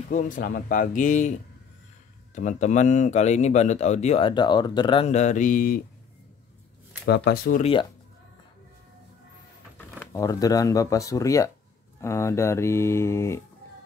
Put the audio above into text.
Assalamualaikum, selamat pagi teman-teman. Kali ini Bandot Audio ada orderan dari Bapak Surya. Orderan Bapak Surya dari